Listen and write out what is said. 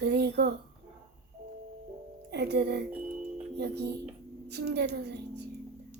그리고 애들은 여기 침대도 설치했다.